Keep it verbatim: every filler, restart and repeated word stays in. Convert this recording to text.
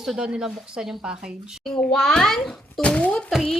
Gusto daw nilang buksan yung package. One, two, three.